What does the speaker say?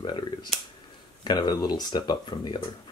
Battery is kind of a little step up from the other.